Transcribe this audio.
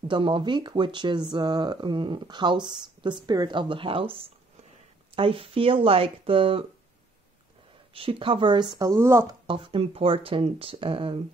Domowik, which is house, the spirit of the house. I feel like she covers a lot of important